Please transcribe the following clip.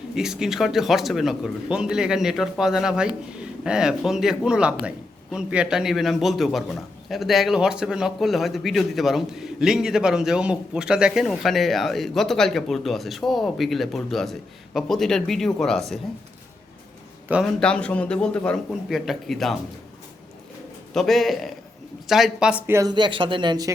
Screenshot দিয়ে হোয়াটসঅ্যাপে knock করবেন। ফোন দিলে এখানে নেটওয়ার্ক পাওয়া যায় না ভাই, হ্যাঁ, ফোন দিয়ে কোনো লাভ নাই। কোন পেয়ারটা নেবেন আমি বলতেও পারবো না। এবার দেখা গেলো হোয়াটসঅ্যাপে নক করলে হয়তো ভিডিও দিতে পারো, লিঙ্ক দিতে পারো যে অমুক পোস্টটা দেখেন, ওখানে গতকালকে পোস্ট দেওয়া আছে, সব এগুলো পোস্ট দেওয়া আছে বা প্রতিটার ভিডিও করা আছে। হ্যাঁ, তো আমি দাম সম্বন্ধে বলতে পারব কোন পেয়ারটা কী দাম। তবে 4-5 পেয়ার যদি একসাথে নেন সে।